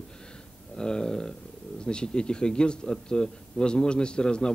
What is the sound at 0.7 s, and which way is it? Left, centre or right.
A man's voice, centre.